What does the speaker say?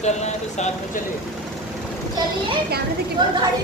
चलना है तो साथ में चले। चलिए। कैमरे देख के। और गाड़ी।